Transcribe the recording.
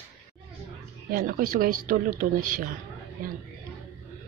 Yan, okay, so guys, ito luto na siya. Yan.